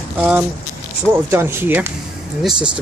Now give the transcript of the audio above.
So what we've done here in this system.